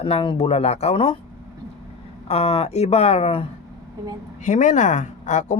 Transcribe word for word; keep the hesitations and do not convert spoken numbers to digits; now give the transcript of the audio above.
Ng Bulalakaw, no? Ah, Ibar Jimena. Jimena, ako.